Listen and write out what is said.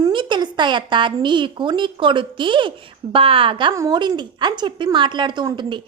అన్నీ తెలుస్తాయి అత్త, నీకు నీ కొడుక్కి బాగా మూడింది అని చెప్పి మాట్లాడుతూ ఉంటుంది.